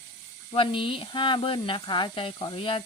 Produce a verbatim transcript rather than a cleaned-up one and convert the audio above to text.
วันนี้ห้าเบิ้ลนะคะ ใจขออนุญาต